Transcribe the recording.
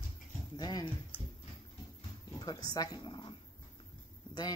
Then you put the second one on. Then